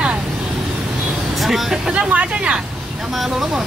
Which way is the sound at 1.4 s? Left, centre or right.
Centre.